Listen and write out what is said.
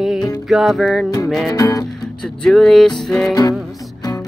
Need government to do these things.